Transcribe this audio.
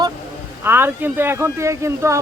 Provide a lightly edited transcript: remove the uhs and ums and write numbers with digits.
আর কিন্তু এখন থেকে কিন্তু।